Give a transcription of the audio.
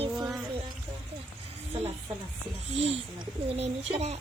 สลัดสลัดสลัดสลัดสลัด ดูในนี้ก็ได้